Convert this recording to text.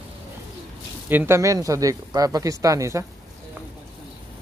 انت من صديق؟ باكستاني صح؟